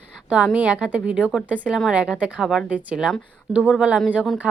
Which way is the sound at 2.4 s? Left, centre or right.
Centre.